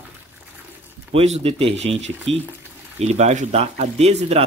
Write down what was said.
Pois o detergente aqui, ele vai ajudar a desidratar.